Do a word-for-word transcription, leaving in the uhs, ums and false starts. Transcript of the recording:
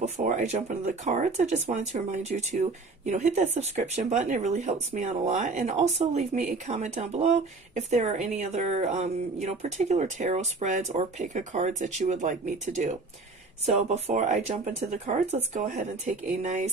Before I jump into the cards, I just wanted to remind you to, you know, hit that subscription button. It really helps me out a lot. And also leave me a comment down below if there are any other, um, you know, particular tarot spreads or pick a cards that you would like me to do. So before I jump into the cards, let's go ahead and take a nice